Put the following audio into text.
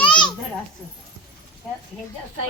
धर असं. ह्याच्या.